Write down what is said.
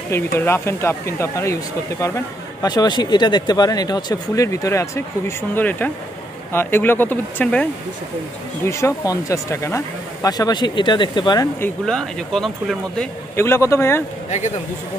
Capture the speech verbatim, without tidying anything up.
এর ভিতরে rough and tough কিন্তু আপনারা ইউজ করতে পারবেন। পাশাপাশি এটা দেখতে পারেন, এটা হচ্ছে ফুলের ভিতরে আছে, খুবই সুন্দর এটা। এগুলো কত দিচ্ছেন ভাইয়া? দুইশো পঞ্চাশ টাকা না? পাশাপাশি এটা দেখতে পারেন, এইগুলা এই যে কদম ফুলের মধ্যে, এগুলা কত ভাইয়া? একদম।